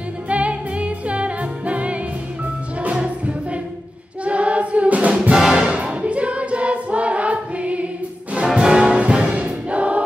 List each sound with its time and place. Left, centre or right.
0.3 s music: right
5.3 s brass instrument: centre
5.7 s choir: right
8.5 s music: right
9.4 s choir: right